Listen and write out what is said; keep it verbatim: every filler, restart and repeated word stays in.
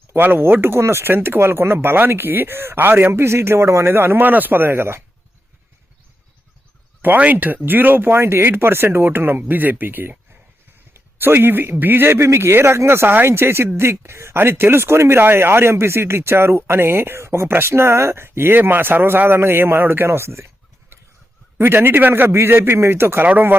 వాళ్ళ ఓటుకున్న స్ట్రెంత్కి, వాళ్ళకున్న బలానికి ఆరు ఎంపీ సీట్లు ఇవ్వడం అనేది అనుమానాస్పదమే కదా. Point zero point eight percent ఓటున్న బీజేపీకి. సో ఇవి బీజేపీ మీకు ఏ రకంగా సహాయం చేసిద్ది అని తెలుసుకొని మీరు ఆ ఆరు ఎంపీ సీట్లు ఇచ్చారు అనే ఒక ప్రశ్న ఏ మా సర్వసాధారణంగా ఏ మానవుడికైనా వస్తుంది. వీటన్నిటి వెనక బీజేపీ మీతో కలవడం వల్ల.